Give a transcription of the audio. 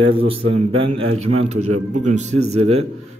Değerli dostlarım, ben Ercüment Hoca. Bugün sizlere